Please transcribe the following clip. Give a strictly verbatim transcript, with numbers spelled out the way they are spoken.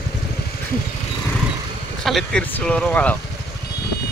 ଖାଲି ତ୍ରିଶୂଳର ମାଳ।